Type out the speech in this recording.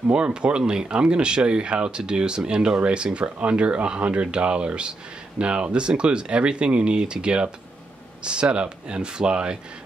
More importantly, I'm going to show you how to do some indoor racing for under $100. Now, this includes everything you need to get up, set up, and fly.